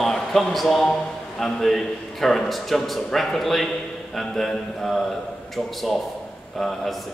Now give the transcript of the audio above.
Comes on and the current jumps up rapidly and then drops off as the